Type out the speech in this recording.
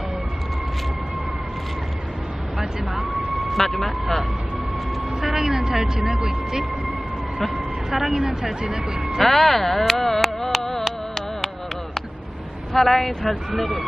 마지막. 마지막? 어. 사랑이는 잘 지내고 있지? 사랑이는 잘 지내고 있지? 사랑이 잘 지내고.